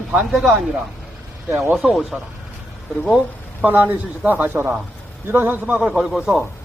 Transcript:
반대가 아니라 어서 오셔라. 그리고 편안히 쉬시다 가셔라. 이런 현수막을 걸고서.